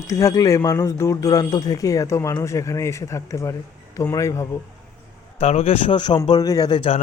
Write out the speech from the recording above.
থাকলে মানুষ দূর দূরান্ত থেকে এত মানুষ এখানে এসে থাকতে পারে, তোমরাই ভাবো। তারকেশ্বর সম্পর্কে যাদের জানা।